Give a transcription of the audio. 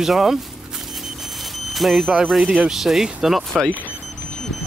On, made by Radio C. They're not fake.